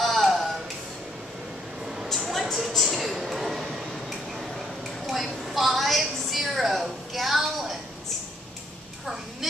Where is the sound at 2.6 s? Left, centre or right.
Centre.